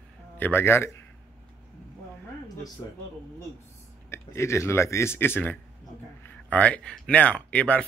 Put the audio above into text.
Everybody got it? Well, mine looks a little loose. It just look like this. It's in there. Okay. All right. Now, everybody.